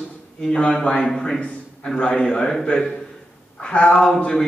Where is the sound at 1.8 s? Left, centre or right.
Centre.